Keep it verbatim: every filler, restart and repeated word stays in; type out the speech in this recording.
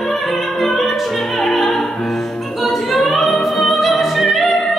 Il piacer, godiamo.